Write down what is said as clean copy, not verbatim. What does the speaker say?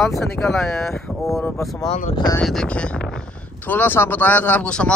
से निकल आए हैं और बस सामान रखा है, ये देखें थोड़ा सा बताया था आपको सामान।